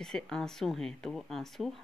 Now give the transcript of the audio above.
जैसे आंसू हैं तो वो आंसू।